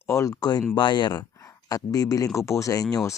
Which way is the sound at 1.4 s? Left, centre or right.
Left.